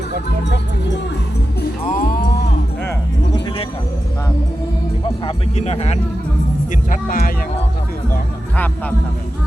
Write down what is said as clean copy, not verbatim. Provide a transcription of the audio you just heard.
คนชอบดู อ๋อ อยู่คนที่เล็กอ่ะ ครับ ที่เขาขามไปกินอาหาร กินสัตว์ป่าอย่างไปซื้อของอะ ครับครับครับ